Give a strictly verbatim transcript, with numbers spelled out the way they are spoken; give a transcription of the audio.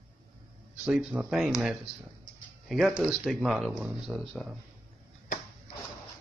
Sleep's my pain medicine. I got those stigmata ones, those uh,